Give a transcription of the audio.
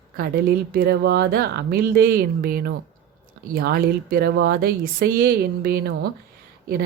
கடலில் பிறவாத அமிழ்தே என்பேனோ, யாழில் பிறவாத இசையே என்பேனோ என.